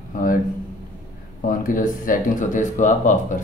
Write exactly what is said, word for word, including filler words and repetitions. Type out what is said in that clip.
और फ़ोन की जो सेटिंग्स होती है इसको आप ऑफ कर।